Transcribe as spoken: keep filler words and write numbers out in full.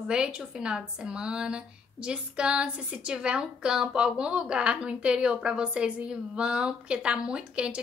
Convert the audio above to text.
Aproveite o final de semana, descanse. Se tiver um campo, algum lugar no interior para vocês ir, vão, porque tá muito quente.